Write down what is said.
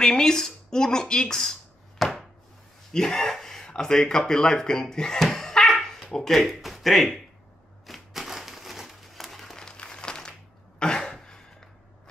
Trimis 1x. Asta e ca pe live când... Ok, 3.